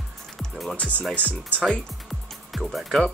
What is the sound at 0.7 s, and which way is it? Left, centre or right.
Speech, left.